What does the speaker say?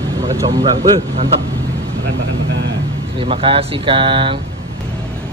Sama kecombrang. Beuh, mantap. Makan, makan, makan. Terima kasih, Kang.